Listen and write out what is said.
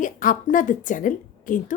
আপনাদের চ্যানেল কিন্তু।